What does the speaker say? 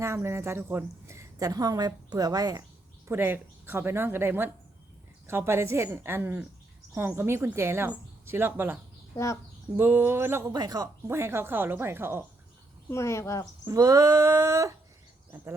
งามเลยนะจ๊ะทุกคน จัดห้องไว้เผื่อไว้ ผู้ใดเข้าไปนอนก็ได้หมด เข้าไปได้เช่นอันห้องก็มีกุญแจแล้วสิล็อกบ่ล่ะ ล็อก บ่ล็อกก็บ่ให้เขาบ่ให้เขาเข้าหรือบ่ให้เขาออก ไม่ให้ออก เว้ออันต